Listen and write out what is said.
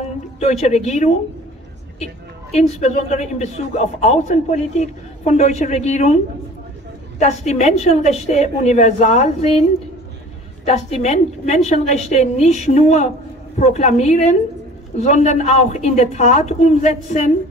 Deutsche Regierung, insbesondere in Bezug auf Außenpolitik von deutscher Regierung, dass die Menschenrechte universal sind, dass die Menschenrechte nicht nur proklamieren, sondern auch in der Tat umsetzen.